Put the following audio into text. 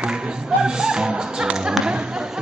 Fantôme.